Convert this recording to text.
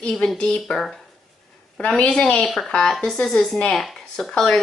even deeper. But I'm using apricot. This is his neck, so color